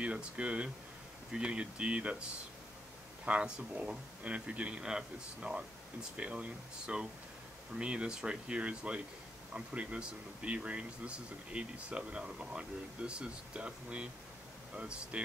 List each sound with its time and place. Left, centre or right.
0.0 s speech: centre
3.3 s speech: centre